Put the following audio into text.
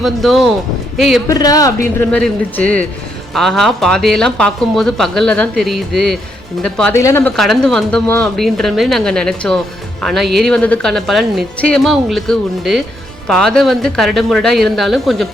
வந்தோம், ஏ எப்படிரா அப்படின்ற மாதிரி இருந்துச்சு. ஆஹா, பாதையெல்லாம் பார்க்கும்போது பகலில் தான் தெரியுது, இந்த பாதையெல்லாம் நம்ம கடந்து வந்தோமா அப்படின்ற மாதிரி நாங்கள் நினச்சோம். ஆனால் ஏறி வந்ததுக்கான பலன் நிச்சயமாக உங்களுக்கு உண்டு. பாதை வந்து கரடு முரடாக இருந்தாலும் கொஞ்சம்.